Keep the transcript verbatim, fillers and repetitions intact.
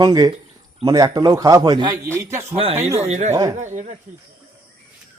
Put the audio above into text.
সঙ্গে মানে একটা লাউ খারাপ হয়নি। হ্যাঁ, এইটা শর্ট টাইমে এটা এটা এটা ঠিক।